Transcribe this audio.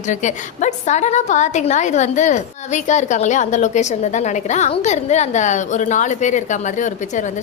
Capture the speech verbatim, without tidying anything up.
இருக்கு. பட் சடனாக பார்த்தீங்கன்னா இது வந்து வீக்காக இருக்காங்க இல்லையா, அந்த லொக்கேஷன் தான் நினைக்கிறேன். அங்கேருந்து அந்த ஒரு நாலு பேர் இருக்க மாதிரி ஒரு பிக்சர் வந்து.